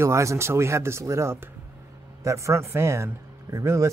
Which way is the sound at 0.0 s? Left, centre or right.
Right.